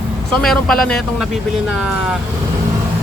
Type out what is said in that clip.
So meron pala na itong nabibili na.